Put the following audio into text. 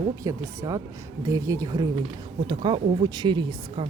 159 гривень. Отака овочерізка.